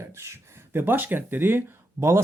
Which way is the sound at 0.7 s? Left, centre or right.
Right.